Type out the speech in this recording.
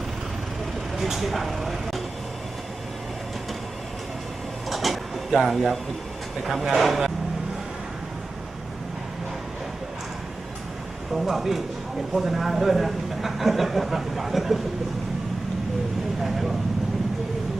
ทุกอย่างอยากไปทำงานโรงงาน ตรงเปล่าพี่เห็นโฆษณาด้วยนะ